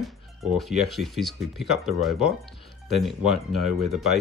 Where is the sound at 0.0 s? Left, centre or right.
Centre.